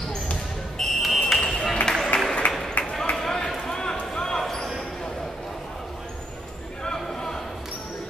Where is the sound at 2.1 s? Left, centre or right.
Left.